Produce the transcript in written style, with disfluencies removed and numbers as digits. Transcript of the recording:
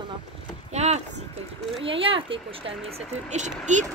Játszik, hogy ő ilyen játékos természetű, és itt.